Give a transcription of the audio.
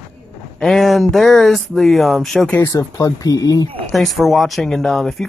And there is the showcase of PlugPE. Thanks for watching, and if you